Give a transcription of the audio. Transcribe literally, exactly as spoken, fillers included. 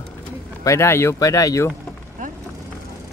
ไปได้อยู่ไปได้อยู่